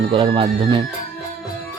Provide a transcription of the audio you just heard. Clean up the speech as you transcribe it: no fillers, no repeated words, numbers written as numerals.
করার মাধ্যমে।